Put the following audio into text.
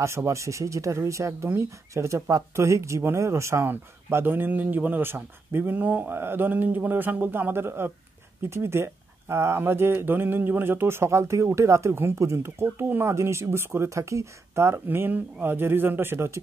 আর সবার শেষে যেটা রয়েছে একদমই, সেটা হচ্ছে প্রাত্যহিক জীবনের রসায়ন বা দৈনন্দিন জীবনের রসায়ন। বিভিন্ন দৈনন্দিন জীবনের রসায়ন বলতে আমাদের পৃথিবীতে আমরা যে দৈনন্দিন জীবনে যত সকাল থেকে উঠে রাতের ঘুম পর্যন্ত কত না জিনিস ইউজ করে থাকি, তার মেন যে রিজনটা সেটা হচ্ছে।